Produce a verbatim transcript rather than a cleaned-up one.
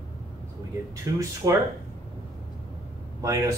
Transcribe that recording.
So we get two square minus